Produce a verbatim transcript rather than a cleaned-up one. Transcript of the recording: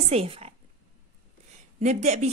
سيفعل؟ نبدأ.